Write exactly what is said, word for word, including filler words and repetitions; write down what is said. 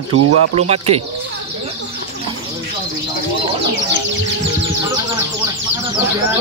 dua puluh empat G.